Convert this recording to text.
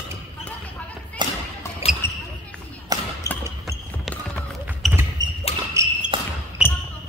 가볍게 가볍게 세게. 안 스매싱이야.